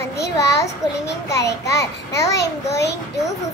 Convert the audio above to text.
Mandir was schooling in Karaikal. Now I am going to